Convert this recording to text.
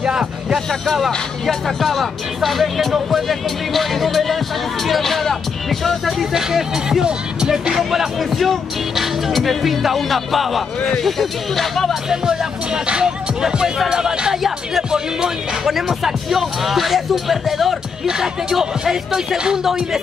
Ya se acaba, ya se acaba. Sabes que no puedes conmigo y no me lanza ni siquiera nada. Mi causa dice que es fusión, le tiro para la fusión y me pinta una pava. Te pinta una pava, hacemos la fumación. Después a la batalla le ponemos acción. Tú eres un perdedor, mientras que yo estoy segundo y me